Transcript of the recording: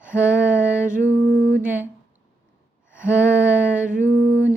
Harune, Harune.